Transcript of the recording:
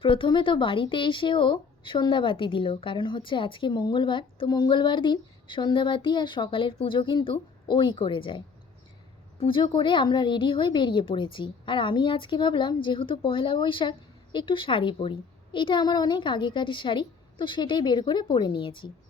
প্রথমে তো বাড়িতে এসেও সন্ধ্যাবাতি দিল, কারণ হচ্ছে আজকে মঙ্গলবার, তো মঙ্গলবার দিন সন্ধ্যাবাতি আর সকালের পুজো কিন্তু ওই করে যায়। পুজো করে আমরা রেডি হয়ে বেরিয়ে পড়েছি। আর আমি আজকে ভাবলাম যেহেতু পহেলা বৈশাখ একটু শাড়ি পরি। এটা আমার অনেক আগেকারই শাড়ি, তো সেটাই বের করে পরে নিয়েছি।